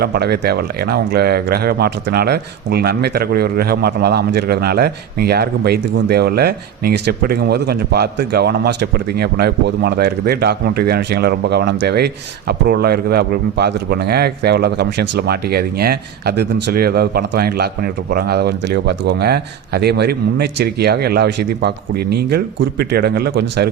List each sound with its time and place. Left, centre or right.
0.0 s speech: right